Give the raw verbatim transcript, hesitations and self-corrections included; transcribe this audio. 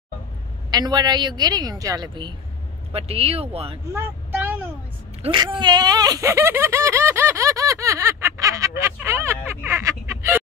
And what are you getting in Jollibee? What do you want? McDonald's. Wrong restaurant, Abby.